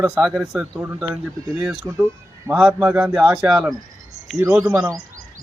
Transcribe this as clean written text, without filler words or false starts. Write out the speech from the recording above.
సహకరిస్తుంది, తోడుంటుందని చెప్పి తెలియజేసుకుంటూ మహాత్మా గాంధీ ఆశయాలను ఈరోజు మనం.